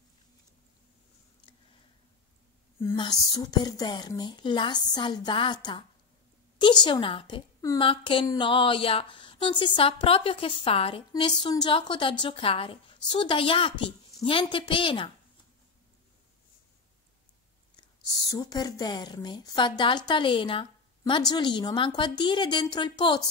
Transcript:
Ma Superverme l'ha salvata. Dice un'ape: ma che noia! Non si sa proprio che fare, nessun gioco da giocare. Su dai api, niente pena. Superverme fa d'altalena, Maggiolino manco a dire dentro il pozzo.